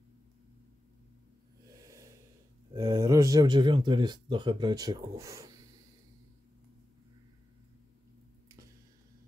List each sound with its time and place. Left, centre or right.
1.8 s snort: centre
2.7 s speech: centre